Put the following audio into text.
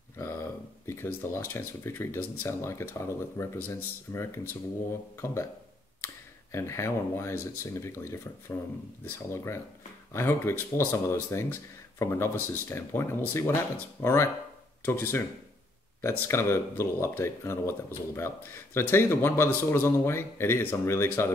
Because The Last Chance for Victory doesn't sound like a title that represents American Civil War combat. And how and why is it significantly different from this Hallowed Ground? I hope to explore some of those things from a novice's standpoint, and we'll see what happens. All right, talk to you soon. That's kind of a little update. I don't know what that was all about. Did I tell you the One by the Sword is on the way? It is. I'm really excited.